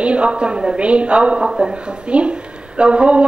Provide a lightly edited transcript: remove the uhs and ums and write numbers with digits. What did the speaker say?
أكتر من 40 أو أكتر من 50. لو هو.